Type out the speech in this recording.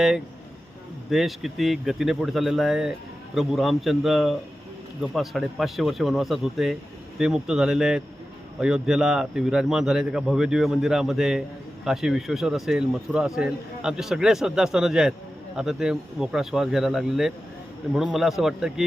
देश किती गतीने पुढे चाललेला आहे. प्रभू रामचंद्र जवळपास 550 वर्ष वनवासात होते, ते मुक्त झालेले आहेत. अयोध्येला ते विराजमान झाले आहेत एका भव्यदिव्य मंदिरामध्ये. काशी विश्वेश्वर असेल, मथुरा असेल, आमचे सगळे श्रद्धास्थानं जे आहेत आता ते मोकळा श्वास घ्यायला लागलेले आहेत. म्हणून मला असं वाटतं की.